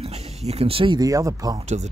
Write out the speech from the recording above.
You can see the other part of the